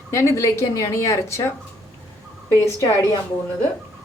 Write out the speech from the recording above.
ഞാൻ ഇതിലേക്ക് തന്നെയാണ് ഈ അരച്ച പേസ്റ്റ് ആഡ് ചെയ്യാൻ പോകുന്നത്.